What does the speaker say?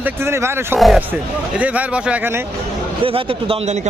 দেখতেছেন এই ভাইয়ের সব নিয়ে আসছে। এই যে ভাইয়ের বাসা এখানে, তো এই ভাই তো একটু দাম জানি।